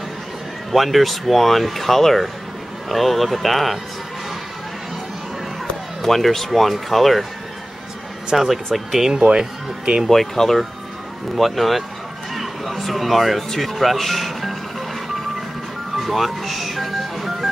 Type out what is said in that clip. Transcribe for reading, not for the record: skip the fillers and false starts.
WonderSwan Color. Oh, look at that. WonderSwan Color. Sounds like it's like Game Boy Color and whatnot. Super Mario toothbrush. Watch.